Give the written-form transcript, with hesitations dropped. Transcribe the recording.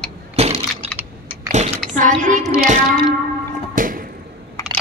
शारीरिक व्यायाम।